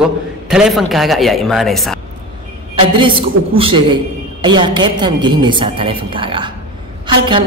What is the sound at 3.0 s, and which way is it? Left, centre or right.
A man's voice, centre.